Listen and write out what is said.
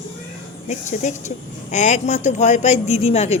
দেখছো দেখছো, একমাত্র ভয় পায় দিদিমাকে।